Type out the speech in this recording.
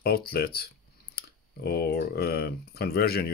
outlet or conversion